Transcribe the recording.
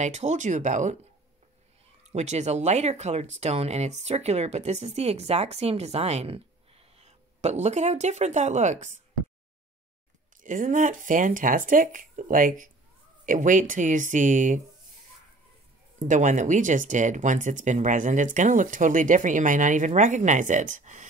I told you about, which is a lighter colored stone and it's circular, but this is the exact same design. But look at how different that looks. Isn't that fantastic? Like, wait till you see the one that we just did once it's been resined. It's going to look totally different. You might not even recognize it.